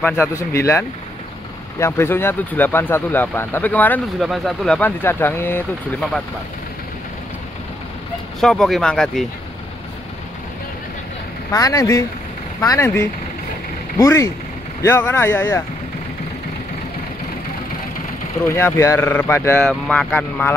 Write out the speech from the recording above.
819, yang besoknya 7818. Tapi kemarin 7818 dicadangi 7544. Sopo ki mangkat ki? Mangan yang di? Mangan yang di? Buri. Ya kana ya ya. Krunya biar pada makan malam.